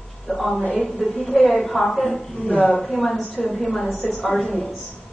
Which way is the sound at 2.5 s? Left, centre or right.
Left.